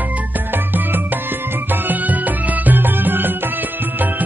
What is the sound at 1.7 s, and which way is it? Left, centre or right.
Music, right.